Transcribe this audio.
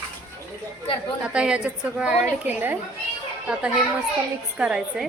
आता ह्याच्यात सगळं ॲड केलंय. आता हे मस्त मिक्स करायचंय.